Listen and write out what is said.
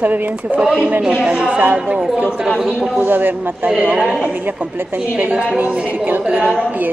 Sabe bien si fue crimen organizado o qué otro grupo pudo haber matado a una familia completa, entre ellos niños, y que no tuvieron piedad.